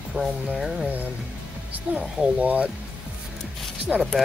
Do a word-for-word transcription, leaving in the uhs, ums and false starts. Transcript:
Chrome there, and it's not a whole lot. It's not a bad.